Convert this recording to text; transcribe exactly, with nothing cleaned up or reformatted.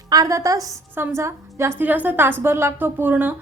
अर्धा तास समजा, जास्तीत जास्त तासभर लागतो पूर्ण.